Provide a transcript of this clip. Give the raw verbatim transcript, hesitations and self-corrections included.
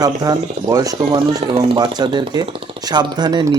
সাবধান, বয়স্ক মানুষ এবং বাচ্চাদেরকে সাবধানে।